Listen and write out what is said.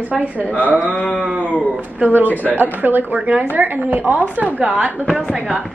Spices. Oh. The little acrylic organizer. And then we also got, look what else I got.